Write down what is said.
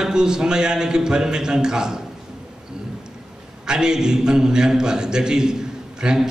సమయానికి పరిమితం కాదు అనేది మనం నేర్పాలి. That is practice.